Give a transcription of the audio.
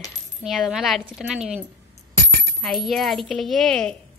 நீ அதை மேலே அடிச்சிட்டேன்னா நீ வின். ஐயா அடிக்கலையே.